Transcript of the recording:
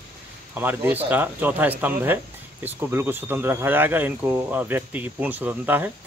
हमारे देश का चौथा स्तंभ है, इसको बिल्कुल स्वतंत्र रखा जाएगा। इनको व्यक्ति की पूर्ण स्वतंत्रता है।